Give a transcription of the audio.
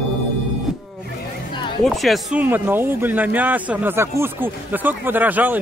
Общая сумма на уголь, на мясо, на закуску, насколько подорожала?